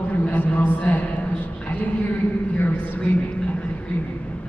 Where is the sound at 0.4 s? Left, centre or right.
Left.